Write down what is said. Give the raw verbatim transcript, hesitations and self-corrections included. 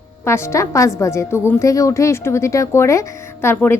পাঁচটা পাঁচ বাজে। তো ঘুম থেকে উঠে ইষ্টভৃতিটা করে তারপরে।